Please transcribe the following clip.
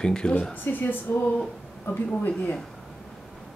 Painkiller. 6 years old a bit old already eh.